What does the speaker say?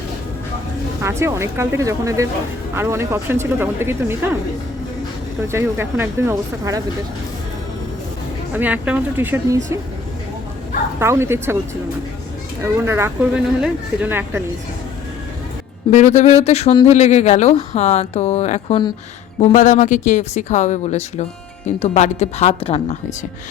আছে অনেক কাল থেকে, যখন এদের আরও অনেক অপশান ছিল তখন থেকেই তো নিতাম। তো যাই হোক, এখন একদমই অবস্থা খারাপ এদের। আমি একটা মাত্র টি শার্ট নিয়েছি, তাও নিতে ইচ্ছা করছিল না, ওনারা রাগ করবে নাহলে, সেজন্য একটা নিয়েছি। বেরোতে বেরোতে সন্ধে লেগে গেল। তো এখন বুম্বাদা আমাকে কেএফসি খাওয়াবে বলেছিল, কিন্তু বাড়িতে ভাত রান্না হয়েছে।